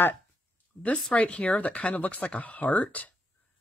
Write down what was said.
This right here that kind of looks like a heart.